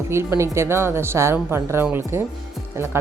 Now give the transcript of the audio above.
Feel பண்ணிக்கிட்டே தான் அதை ஷேரும் பண்ணுறேன் உங்களுக்கு. அதில்.